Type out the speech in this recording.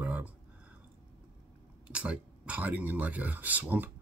It's like hiding in like a swamp.